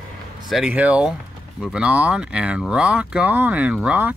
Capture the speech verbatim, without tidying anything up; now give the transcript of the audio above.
Steady Hill, moving on and rock on and rock.